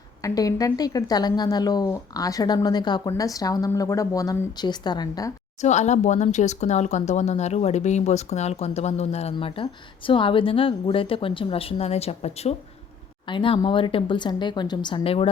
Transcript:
అంటే ఏంటంటే ఇక్కడ తెలంగాణలో ఆషాఢంలోనే కాకుండా శ్రావణంలో కూడా బోనం చేస్తారంట. సో అలా బోనం చేసుకునే వాళ్ళు కొంతమంది ఉన్నారు, వడిబియ్యం పోసుకునే వాళ్ళు కొంతమంది ఉన్నారనమాట. సో ఆ విధంగా గుడి అయితే కొంచెం రష్ ఉందనే చెప్పచ్చు. అయినా అమ్మవారి టెంపుల్స్ అంటే కొంచెం సండే కూడా.